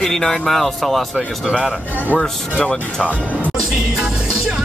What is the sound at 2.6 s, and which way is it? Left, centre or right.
Speech, left.